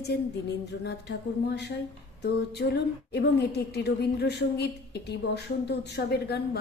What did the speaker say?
দিনেন্দ্রনাথ ঠাকুর মহাশয়। তো চলুন, এবং এটি একটি রবীন্দ্রসঙ্গীত, এটি বসন্ত উৎসবের গান।